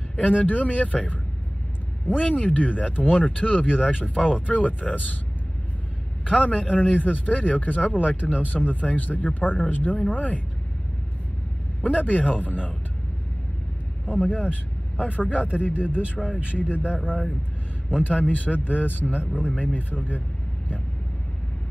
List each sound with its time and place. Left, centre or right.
0.4 s speech: left
6.4 s speech: left
11.8 s speech: left
14.0 s speech: left
16.3 s speech: right
16.5 s speech: left
18.0 s speech: left